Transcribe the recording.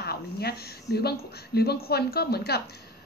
อะไรเงี้ยหรือบางคนก็เหมือนกับ